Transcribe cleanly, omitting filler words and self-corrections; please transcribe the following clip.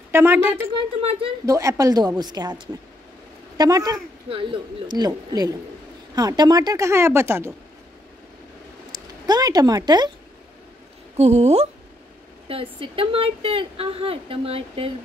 टमाटर टमाटर दो, एप्पल दो अब उसके हाथ में। टमाटर हाँ, लो लो लो, ले लो। हाँ, टमाटर कहाँ है आप बता दो, कहाँ है टमाटर? कुहू। ट से टमाटर, आहा टमाटर।